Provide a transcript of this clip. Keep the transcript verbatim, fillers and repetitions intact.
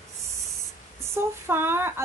So far,